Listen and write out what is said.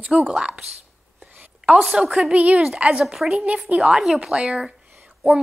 Google Apps. Also could be used as a pretty nifty audio player or